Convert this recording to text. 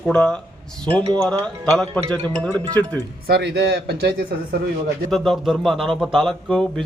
ಕೂಡ ಸೋಮವಾರ ತಾಲೂಕ್ ಪಂಚಾಯತಿ ಮುಂದ್ಗಡೆ ಬಿಚ್ಚಿಡ್ತೀವಿ. ಸರ್, ಇದೇ ಪಂಚಾಯತಿ ಸದಸ್ಯರು ಇವಾಗ ಅವ್ರ ಧರ್ಮ. ನಾನೊಬ್ಬ ತಾಲೂಕು.